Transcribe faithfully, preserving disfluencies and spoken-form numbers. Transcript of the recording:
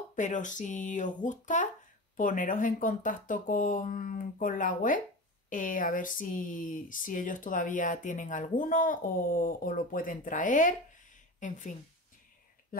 Pero si os gusta, poneros en contacto con, con la web, eh, a ver si, si ellos todavía tienen alguno o, o lo pueden traer, en fin.